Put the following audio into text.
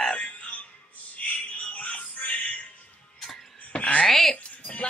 All right.